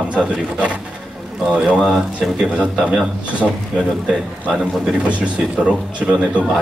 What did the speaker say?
감사드리고요. 영화 재밌게 보셨다면 추석 연휴 때 많은 분들이 보실 수 있도록 주변에도 많이.